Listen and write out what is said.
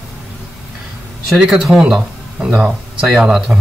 شركة هوندا عندها سيارات.